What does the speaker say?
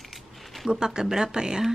Gue pakai berapa ya?